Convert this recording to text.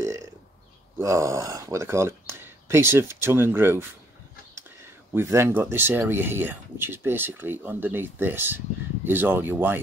what they call it, piece of tongue and groove. We've then got this area here, which is basically underneath this is all your wires.